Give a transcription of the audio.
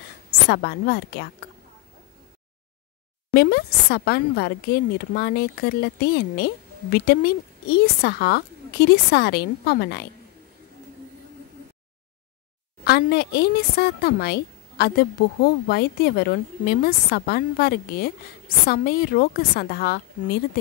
සබන් වර්ගයක්. මෙම සබන් වර්ගය නිර්මාණය කරලා තියෙන්නේ විටමින් E සහ කිරිසාරයෙන් පමණයි. අන්න ඒ නිසා තමයි අද බොහෝ වෛද්‍යවරුන් මෙම සබන් වර්ගය සමේ රෝග සඳහා නිර්දේශ.